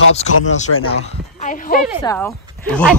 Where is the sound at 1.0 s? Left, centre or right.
Left.